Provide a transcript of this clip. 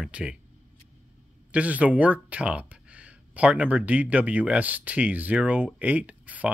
This is the worktop, part number DWST0850.